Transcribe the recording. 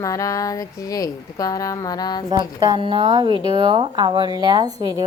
महाराज की जय. तुकाराम महाराज की जय. भक्तांनो, व्हिडिओ आवडल्यास व्हिडिओ.